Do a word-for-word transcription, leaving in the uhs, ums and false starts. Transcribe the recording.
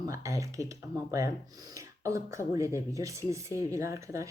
Ama erkek ama bayan alıp kabul edebilirsiniz sevgili arkadaşlar.